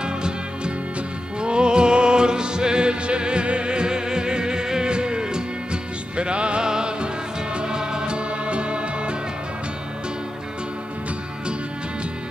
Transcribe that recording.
Forse c'è speranza.